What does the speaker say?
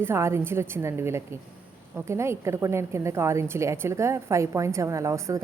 6 ఇంచులు వచ్చిందండి వీళ్ళకి. ఓకేనా? ఇక్కడ కూడా నేను కిందకి 6 ఇంచులు, యాక్చువల్గా 5.7 అలా వస్తుంది.